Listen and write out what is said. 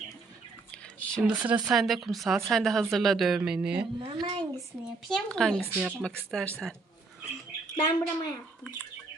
Şimdi sıra sende Kumsal. Sen de hazırla dövmeni. Tamam, hangisini yapayım? Bunu yapacağım. Hangisini yapmak istersen. Ben burama yaptım.